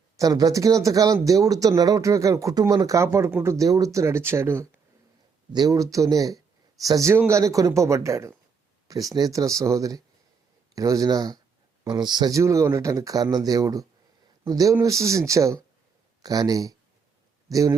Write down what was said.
తను బ్రతికినంతకాలం దేవుడితో నడవటమే కాదు, కుటుంబాన్ని కాపాడుకుంటూ దేవుడితో నడిచాడు. దేవుడితోనే సజీవంగానే కొనిపోబడ్డాడు. ప్రియ స్నేహితుల, సహోదరి, ఈ రోజున మనం సజీవులుగా ఉండటానికి కారణం దేవుడు. నువ్వు దేవుని విశ్వసించావు, కానీ దేవుని.